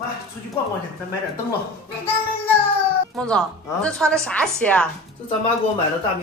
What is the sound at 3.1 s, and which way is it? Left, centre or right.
A woman's voice, centre.